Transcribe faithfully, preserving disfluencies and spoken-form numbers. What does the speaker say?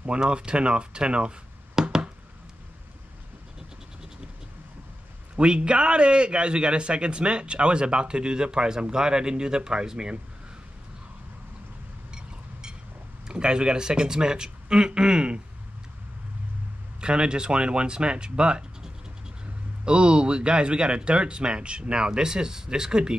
One off, ten off, ten off. We got it! Guys, we got a second smash. I was about to do the prize. I'm glad I didn't do the prize, man. Guys, we got a second smash. Kinda just wanted one smash, but... Oh, guys, we got a third smash. Now, this is, this could be